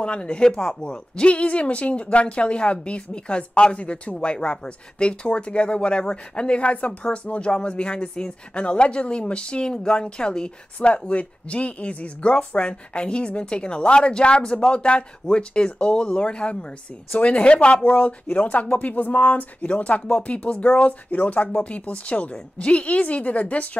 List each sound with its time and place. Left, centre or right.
0.0 s a woman's voice: left
19.7 s a woman's voice: left